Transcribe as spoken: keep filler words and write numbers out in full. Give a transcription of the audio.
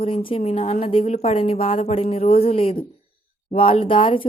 గురించి మీ నాన్న దిగులు పడని, బాధపడని రోజు లేదు. వాళ్ళు దారి.